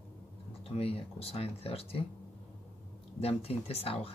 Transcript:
300 cosine 30، ده 259.